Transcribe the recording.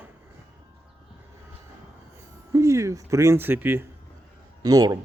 І, в принципі, норм.